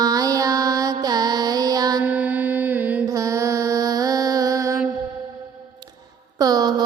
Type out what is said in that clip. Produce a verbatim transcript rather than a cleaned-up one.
माया कै अंध। कहो।